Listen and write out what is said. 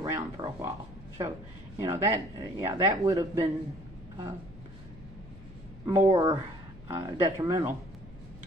Around for a while. So, you know, that, yeah, that would have been more detrimental.